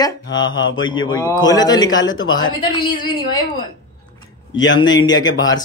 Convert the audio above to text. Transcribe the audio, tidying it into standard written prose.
हाँ हाँ वही है वही है। खोलो तो निकालो तो बाहर। अभी तो रिलीज भी नहीं हुआ ये फोन। ये हमने इंडिया के बाहर।